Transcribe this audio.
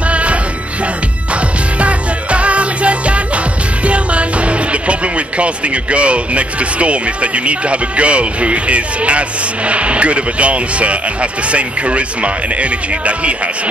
มาตาจะตามาเชิญกันเดี๋ยวมัน The problem with casting a girl next to Storm is that you need to have a girl who is as good of a dancer and has the same charisma and energy that he has.